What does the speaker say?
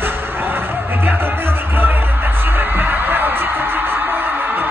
내가 걷는 이 거리는 다 지나가. 언제 터질지 모르는.